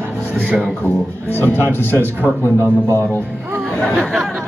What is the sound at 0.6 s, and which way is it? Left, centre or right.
Speech, left.